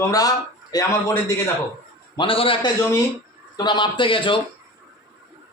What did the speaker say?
তোমরা এই আমার বোর্ডের দিকে দেখো। মনে করো একটা জমি তোমরা মাপতে গেছো।